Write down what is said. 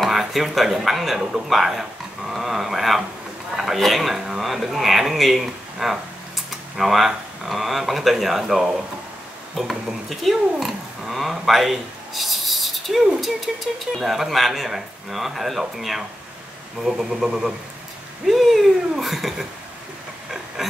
Thiếu tơ nhện bắn là đủ đúng bài không? Đó, các bạn không? Tạo dáng nè, đó, đứng ngã đứng nghiêng, thấy không? Ngầu à, đó, bắn tơ nhện đồ bùm bùm bùm chiếu chiếu, đó, bay chiếu chiếu chiếu chiếu chiếu là Batman đấy các bạn, nó hai đánh lộn nhau, bùm bùm bùm bùm bùm bùm.